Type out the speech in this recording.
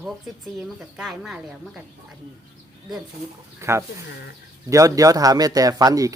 64 มันก็ใกล้มาแล้ว มันก็อันเดือน 10 ครับ 15 เดี๋ยวถามแม่แต่ฝันอีก